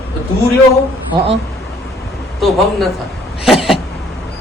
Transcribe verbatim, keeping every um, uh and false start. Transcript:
તો તું રહ્યો હો? હા. તો ભંગ ન થાય.